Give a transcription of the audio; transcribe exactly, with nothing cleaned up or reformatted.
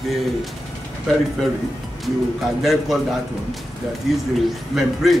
The periphery, you can then call that one, that is the membrane.